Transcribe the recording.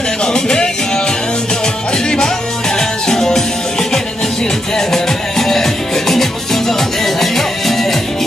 Tres. Arriba.